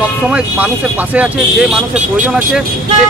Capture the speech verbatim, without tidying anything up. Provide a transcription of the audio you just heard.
সবসময় মানুষের পাশে আছে, যে মানুষের প্রয়োজন আছে সে।